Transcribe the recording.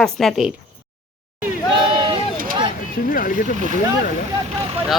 असण्यात येईल.